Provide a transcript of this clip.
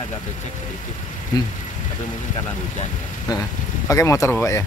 Agak becek sedikit, tapi mungkin karena hujan ya. Pakai motor Bapak ya?